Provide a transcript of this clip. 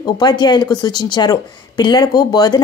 ఉపాధ్యాయులకు సూచించారు. పిల్లలకు బోధన.